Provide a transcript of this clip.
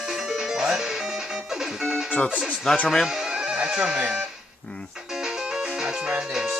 What? So it's Nitro Man? Nitro Man. Nitro Man it is.